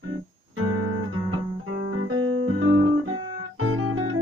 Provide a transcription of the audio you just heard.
(no speech)